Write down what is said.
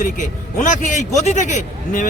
ওনাকে এই গদি থেকে নেমে।